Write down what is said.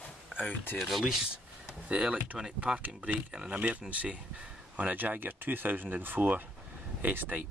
How to release the electronic parking brake in an emergency on a Jaguar 2004 S-Type.